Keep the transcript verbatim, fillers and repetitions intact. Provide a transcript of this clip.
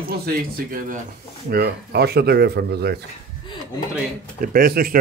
fünfundsechzig, Alter. Ja, ausschaut der wie fünfundsechzig. Umdrehen. Die beste Stelle.